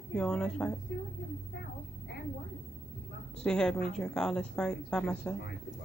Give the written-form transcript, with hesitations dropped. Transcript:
You don't want no Sprite? So you had me drink all the Sprite by myself.